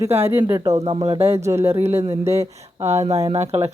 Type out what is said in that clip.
ഒരു കാര്യമുണ്ട് കേട്ടോ, നമ്മളുടെ ജ്വല്ലറിയിൽ നിന്റെ നയന കളക്ഷൻ.